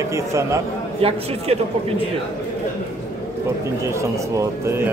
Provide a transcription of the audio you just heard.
Jakich cenach? Jak wszystkie, to po 50. Po 50 zł.